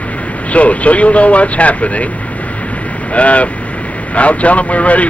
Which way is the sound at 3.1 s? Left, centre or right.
Left.